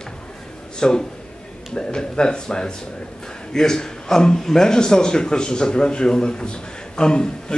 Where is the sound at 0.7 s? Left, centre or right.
Centre.